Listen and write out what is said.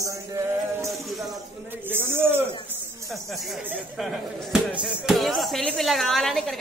నీకు పెళ్లి పిల్ల కావాలని ఇక్కడ.